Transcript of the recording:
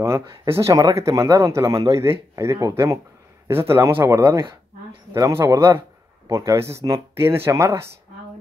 Esa chamarra que te mandaron, te la mandó Aide, Aide Cuauhtémoc. Esa te la vamos a guardar, mija. Ah, sí. Te la vamos a guardar, porque a veces no tienes chamarras. Ah, bueno.